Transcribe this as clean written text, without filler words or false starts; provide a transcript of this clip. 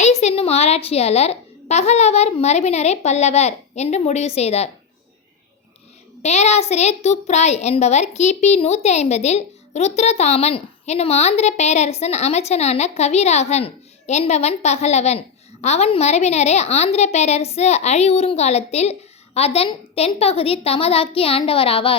Rice என்னும் ஆராய்ச்சியாளர் பகலவர் மரபினரே பல்லவர் என்று முடிவு செய்தார். பேராசிரியர் துப்ராய் என்பவர் கிபி 150இல் ருத்ரதாமன் என்னும் ஆந்திர பேரரசன் அமைச்சனான கவிராகன் என்பவன் பகலவன். அவன் மரபினரே ஆந்திர பேரரசு அழிவுறுங்காலத்தில் அதன் தென்பகுதி தமதாக்கி ஆண்டவராவார்.